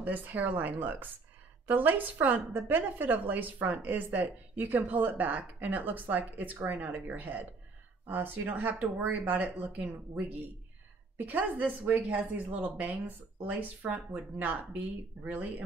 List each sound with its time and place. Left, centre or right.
0.0 s a woman's voice: right